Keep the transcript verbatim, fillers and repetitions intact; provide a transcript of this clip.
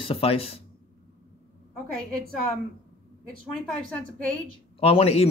Suffice. Okay, it's, um, it's twenty-five cents a page. Oh, I want to email.